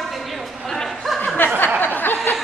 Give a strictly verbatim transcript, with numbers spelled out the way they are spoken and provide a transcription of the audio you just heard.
Than you. Okay.